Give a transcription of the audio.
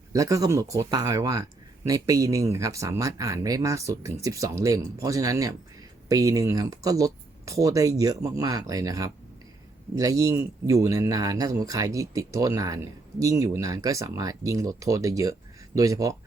แล้วก็กำหนดโควต้าไว้ว่าในปีหนึ่งครับสามารถอ่านได้มากสุดถึง 12 เล่ม เพราะฉะนั้นเนี่ย ปีหนึ่งครับก็ลดโทษได้เยอะมากๆเลยนะครับ และยิ่งอยู่นานๆ ถ้าสมมติใครที่ติดโทษนานเนี่ยยิ่งอยู่นานก็สามารถยิ่งลดโทษได้เยอะ โดยเฉพาะ